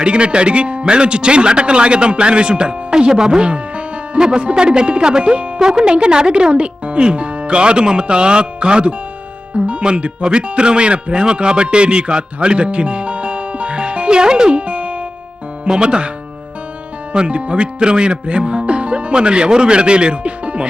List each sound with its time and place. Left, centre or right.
0.0 s speech: right
3.5 s music: right
4.2 s speech: right
5.5 s speech: centre
17.1 s speech: right